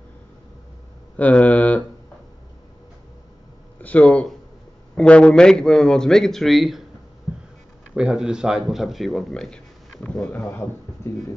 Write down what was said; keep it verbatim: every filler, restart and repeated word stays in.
Uh, so when we make when we want to make a tree, we have to decide what type of tree we want to make. How, how.